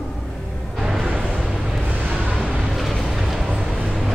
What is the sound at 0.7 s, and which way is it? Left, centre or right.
Music, centre.